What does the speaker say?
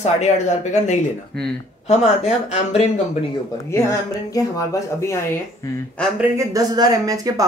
8,500 रुपए का नहीं लेना। हम आते हैं अब एम्ब्रेन कंपनी के ऊपर। ये एम्ब्रेन के हमारे पास अभी आए हैं। एम्ब्रेन के 10,000 mAh के।